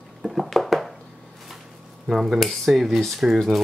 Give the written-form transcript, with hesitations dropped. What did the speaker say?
Now I'm going to save these screws in the